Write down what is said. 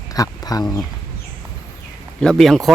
หักพัง ระเบียงค